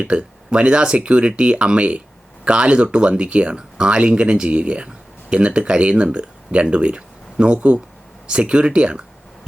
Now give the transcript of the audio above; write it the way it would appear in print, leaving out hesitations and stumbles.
വനിതാ സെക്യൂരിറ്റി അമ്മയെ കാല് തൊട്ട് വന്ദിക്കുകയാണ്, ആലിംഗനം ചെയ്യുകയാണ്. എന്നിട്ട് കരയുന്നുണ്ട് രണ്ടുപേരും. നോക്കൂ, സെക്യൂരിറ്റിയാണ്.